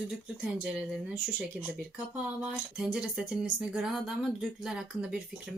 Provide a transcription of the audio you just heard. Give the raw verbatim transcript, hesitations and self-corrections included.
Düdüklü tencerelerinin şu şekilde bir kapağı var. Tencere setinin ismi Granada ama düdüklüler hakkında bir fikrim